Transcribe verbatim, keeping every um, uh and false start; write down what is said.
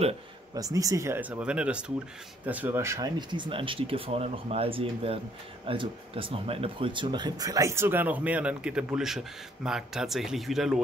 Was nicht sicher ist, aber wenn er das tut, dass wir wahrscheinlich diesen Anstieg hier vorne nochmal sehen werden. Also das nochmal in der Projektion nach hinten, vielleicht sogar noch mehr, und dann geht der bullische Markt tatsächlich wieder los.